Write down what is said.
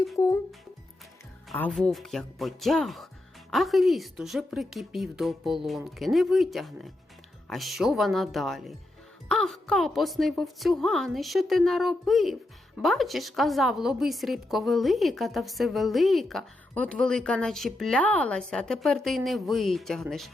А вовк як потяг, а хвіст уже прикипів до ополонки, не витягне. А що вона далі? Ах, капосний вовцюгане, що ти наробив? Бачиш, казав, ловись, рибко велика та все велика, от велика начіплялася, а тепер ти й не витягнеш.